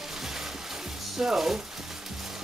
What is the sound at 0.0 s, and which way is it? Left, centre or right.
Music, centre.